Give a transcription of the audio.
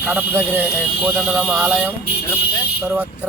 కడప దగ్గర కోదండరామ ఆలయం, తరువాత.